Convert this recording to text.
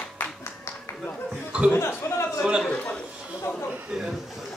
これ。